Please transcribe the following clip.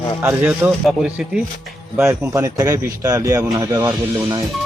আর যেহেতু পরিস্থিতি, বাইরের কোম্পানির থেকে বিষটা লিয়া মনে হয় ব্যবহার করলে মনে হয়।